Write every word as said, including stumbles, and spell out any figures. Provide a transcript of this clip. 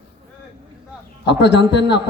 আপনারা জানতেন না?